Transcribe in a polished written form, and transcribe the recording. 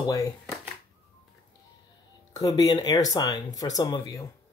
Away. Could be an air sign for some of you.